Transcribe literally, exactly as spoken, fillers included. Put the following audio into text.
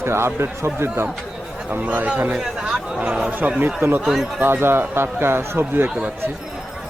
Update সবজির দাম। আমরা এখানে আহ, সব নিত্য নতুন তাজা টাটকা সবজি দেখতে পাচ্ছি।